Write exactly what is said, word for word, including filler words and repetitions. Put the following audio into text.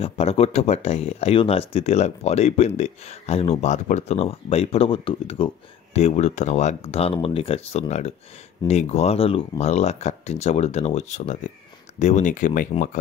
పడగొట్టబడ్డాయి. అయ్యో నా స్థితి ఇలా పాడైపోయింది అని నువ్వు బాధపడుతున్నావా? భయపడవద్దు. ఇదిగో దేవుడు తన వాగ్దానము నీకు ఇస్తున్నాడు. నీ గోడలు మరలా కట్టించబడి దినవచ్చున్నది. దేవునికి మహిమ.